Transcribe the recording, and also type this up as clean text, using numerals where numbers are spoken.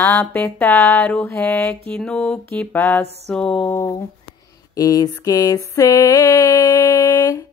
Apertar o rec no que passou, esquecer.